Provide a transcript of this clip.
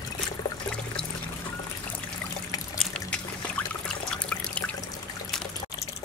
(no speech)